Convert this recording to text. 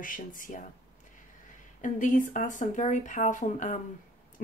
Here. And these are some very powerful.